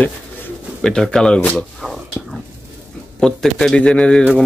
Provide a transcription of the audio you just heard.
এটার কালারগুলো প্রত্যেকটা ডিজাইনের এরকম।